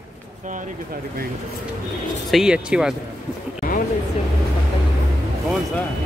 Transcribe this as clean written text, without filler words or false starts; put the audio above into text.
सारे के सारे बैंक। सही है, अच्छी बात है। कौन सा?